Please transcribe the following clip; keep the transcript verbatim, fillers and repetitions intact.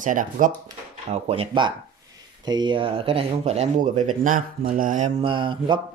Xe đạp gấp của Nhật Bản. Thì cái này không phải là em mua về Việt Nam mà là em gấp.